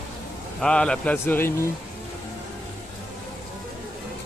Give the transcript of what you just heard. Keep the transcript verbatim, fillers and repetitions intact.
Ah, la place de Rémy.